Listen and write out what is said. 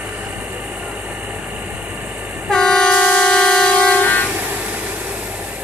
(no speech)